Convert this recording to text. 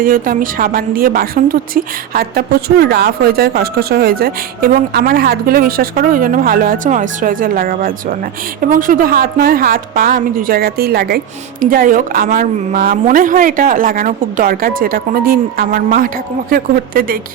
যেহেতু আমি সাবান দিয়ে বাসন ধুচ্ছি, হাতটা প্রচুর রাফ হয়ে যায়, খসখসে হয়ে যায় এবং আমার হাতগুলো বিশ্বাস করো ওই জন্য ভালো আছে ময়েশ্চারাইজার লাগাবার জন্য। এবং শুধু হাত নয়, হাত পা আমি দু জায়গাতেই লাগাই। যাই হোক, আমার মা মনে হয় এটা লাগানো খুব দরকার, যেটা কোনো দিন আমার মা ঠাকুমাকে করতে দেখি।